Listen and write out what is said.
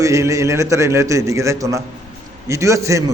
এই লেনে তো এদিকে যাইতো না, এটিও সেম।